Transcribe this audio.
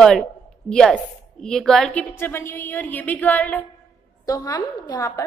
Girl, yes, ये girl की picture बनी हुई है और ये भी गर्ल है, तो हम यहाँ पर।